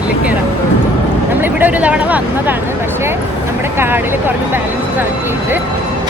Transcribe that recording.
കയറാം. നമ്മളിവിടെ ഒരു തവണ വന്നതാണ്, പക്ഷേ നമ്മുടെ കാർഡിൽ കുറച്ച് ബാലൻസ് ബാക്കിയുണ്ട്.